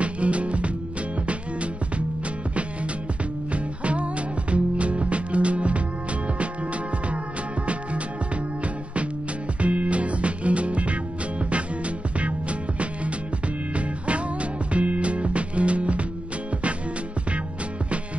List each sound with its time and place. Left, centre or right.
0.0 s music: right
3.5 s music: right
9.6 s music: right
12.2 s music: right